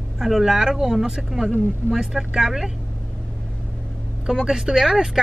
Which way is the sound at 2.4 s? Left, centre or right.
Centre.